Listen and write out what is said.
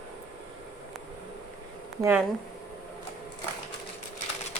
ഞാൻ.